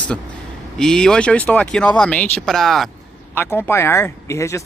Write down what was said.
E hoje eu estou aqui novamente para acompanhar e registrar.